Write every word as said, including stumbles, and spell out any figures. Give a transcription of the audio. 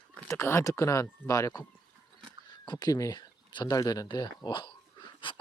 그 뜨끈뜨끈한 말의 콧, 콧김이 전달되는데 어,